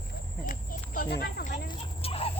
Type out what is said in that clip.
ผมจะไปส่งกันนะ